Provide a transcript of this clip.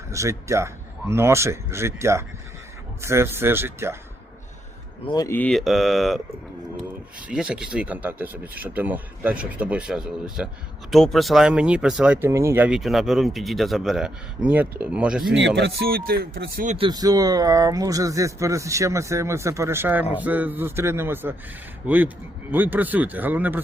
Життя. Ноші життя. Це все життя. Ну і є якісь твої контакти собі, щоб ти мог дати, щоб з тобою зв'язувалися. Хто присилає мені, присилайте мені, я Вітю наберу, він підійде, забере. Ні, може, свій Ні, номер. Працюйте, працюйте, все, а ми вже здесь пересічемося, і ми все порішаємо, все зустрінемося. Ви працюйте, головне.